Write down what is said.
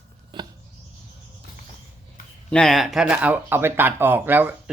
นั่นนะถ้าเอาไปตัดออกแล้ว